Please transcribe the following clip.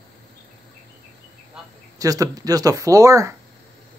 Nothing. Just a floor?